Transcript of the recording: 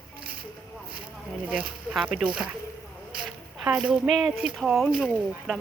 เดี๋ยวพาไปดูค่ะ พาดูแม่ที่ท้องอยู่ประ